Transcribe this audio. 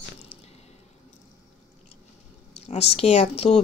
আজকে এত